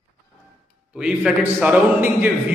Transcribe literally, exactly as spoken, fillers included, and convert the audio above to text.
তো এই ফ্ল্যাটের সারাউন্ডিং যে ভিউ।